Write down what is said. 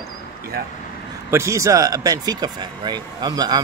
Yeah. But he's a Benfica fan, right? I'm